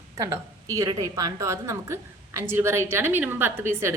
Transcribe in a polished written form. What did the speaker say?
കണ്ടോ, ഈ ഒരു ടൈപ്പാണ് കേട്ടോ. അത് നമുക്ക് 5 രൂപ റേറ്റ് ആണ്. മിനിമം 10 പീസ് എടുക്കാം.